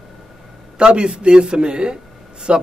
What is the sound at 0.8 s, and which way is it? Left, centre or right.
A man's voice, right.